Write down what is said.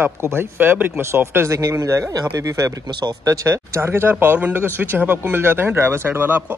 आपको भाई फैब्रिक में सॉफ्ट टच देखने को मिल जाएगा, यहाँ पे भी फैब्रिक में सॉफ्ट टच है। 4 के 4 पावर विंडो के स्विच यहाँ पे आपको मिल जाते हैं। ड्राइवर साइड वाला आपको।